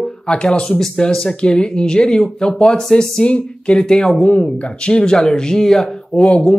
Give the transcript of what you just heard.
aquela substância que ele ingeriu. Então pode ser sim que ele tenha algum gatilho de alergia ou algum